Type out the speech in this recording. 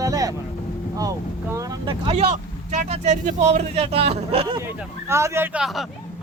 അല്ലേ? ഓ, കാണണ്ട. അയ്യോ ചേട്ടാ, ചെരിഞ്ഞ് പോവരുത് ചേട്ടാ. ആദ്യമായിട്ടാ.